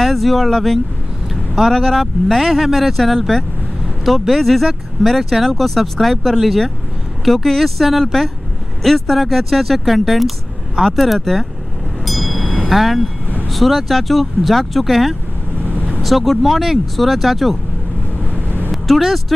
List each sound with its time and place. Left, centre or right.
0.0 s speech: centre
1.3 s vehicle: centre
1.7 s speech: centre
12.0 s a sound: centre
12.6 s speech: centre
18.2 s vehicle: left
18.7 s speech: centre